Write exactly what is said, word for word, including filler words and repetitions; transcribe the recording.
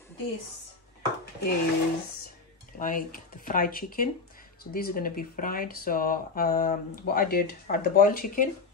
This is like the fried chicken. So these are going to be fried. So um, what I did, I had the boiled chicken.